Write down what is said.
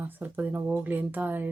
ಸ್ವಲ್ಪ ದಿನ ಹೋಗಲಿ ಅಂತ.